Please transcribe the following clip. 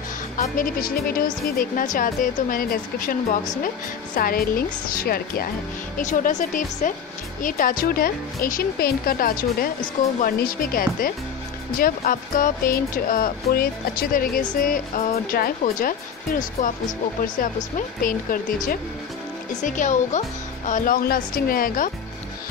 आप मेरी पिछले वीडियोस भी देखना चाहते हैं तो मैंने डिस्क्रिप्शन बॉक्स में सारे लिंक्स शेयर किया है। एक छोटा सा टिप्स है, ये टचवुड है, एशियन पेंट का टचवुड है, इसको वर्निश भी कहते हैं। जब आपका पेंट पूरे अच्छे तरीके से ड्राई हो जाए फिर उसको आप उस ऊपर से आप उसमें पेंट कर दीजिए। इससे क्या होगा, लॉन्ग लास्टिंग रहेगा।